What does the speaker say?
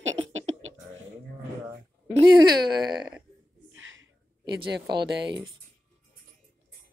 It's just 4 days.